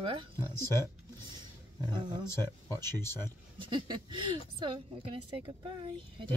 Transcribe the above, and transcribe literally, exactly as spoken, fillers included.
That's it. Yeah, Oh. that's it. What she said. So we're going to say goodbye. Ready?